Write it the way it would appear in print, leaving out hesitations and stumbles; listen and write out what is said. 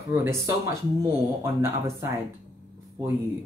For real, there's so much more on the other side for you.